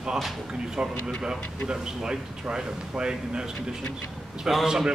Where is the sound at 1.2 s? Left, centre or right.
Centre.